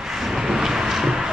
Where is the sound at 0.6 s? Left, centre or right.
Centre.